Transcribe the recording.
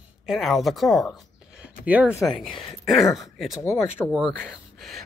and out of the car. The other thing, it's a little extra work.